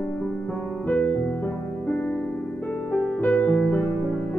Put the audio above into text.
(no speech)